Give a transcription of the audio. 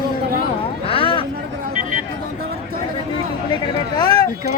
ఇక్కడ.